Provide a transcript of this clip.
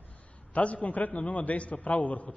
Тази конкретна дума действа право върху